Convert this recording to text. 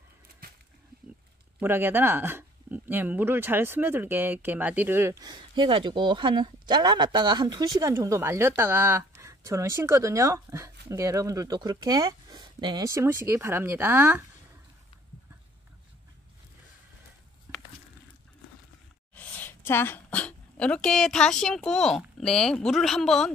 뭐라 해야 되나? 예, 물을 잘 스며들게 이렇게 마디를 해가지고 한 잘라놨다가 한 2시간 정도 말렸다가 저는 심거든요. 이게 여러분들도 그렇게 네, 심으시기 바랍니다. 자, 이렇게 다 심고 네, 물을 한번